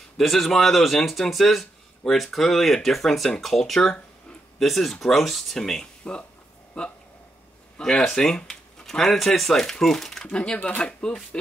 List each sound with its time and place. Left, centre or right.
0.2 s speech: centre
10.2 s speech: centre